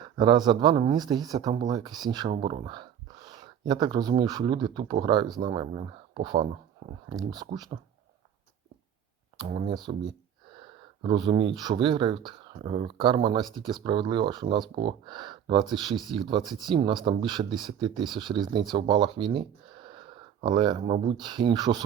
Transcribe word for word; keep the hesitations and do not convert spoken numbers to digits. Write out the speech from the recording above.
Раза два, але мені здається, там була якась інша оборона. Я так розумію, що люди тупо грають з нами, блін, по фану. Їм скучно. Вони собі розуміють, що виграють. Е, Карма настільки справедлива, що у нас було двадцять шість, їх двадцять сім, у нас там більше десяти тисяч різниця в балах війни. Але, мабуть, іншого.